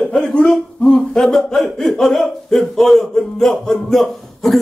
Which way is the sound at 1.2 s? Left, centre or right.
Centre.